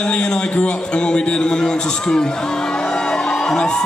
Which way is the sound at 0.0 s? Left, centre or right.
Centre.